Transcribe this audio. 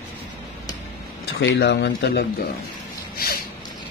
So, kailangan talaga.